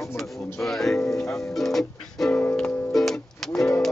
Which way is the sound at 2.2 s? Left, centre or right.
Left.